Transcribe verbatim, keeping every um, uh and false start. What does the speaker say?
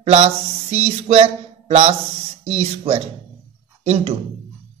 Plus C square plus E square into.